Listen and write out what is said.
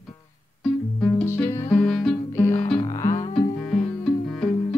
You'll be alright.